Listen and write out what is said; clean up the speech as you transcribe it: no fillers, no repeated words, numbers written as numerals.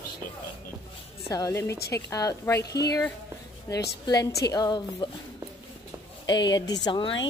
So let me check out right here. There's plenty of a design.